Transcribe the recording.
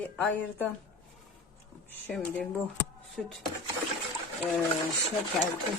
Ayırdım. Şimdi bu süt, şeker.